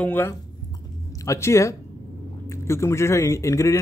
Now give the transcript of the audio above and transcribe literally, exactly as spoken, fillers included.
कहूँगा अच्छी है, क्योंकि मुझे जो इंग्रेडिएंट।